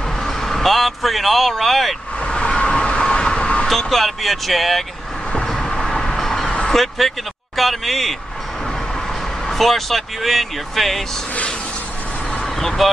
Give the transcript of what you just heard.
I'm friggin' alright. Don't gotta be a jag. Quit picking the fuck out of me before I slap you in your face. Well,